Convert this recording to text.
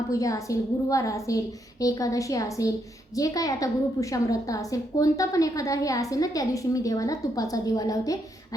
पूजा असेल, गुरुवार असेल, एकादशी असेल, जे काय आता गुरुपुष्यामृत असेल, कोणता पण एखादा हे असेल ना, त्या दिवशी मी देवाला तुपाचा दिवा लावते.